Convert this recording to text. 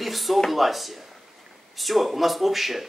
В согласие. Все, у нас общее.